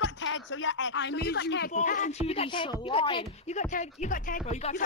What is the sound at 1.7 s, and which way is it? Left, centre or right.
Speech, left.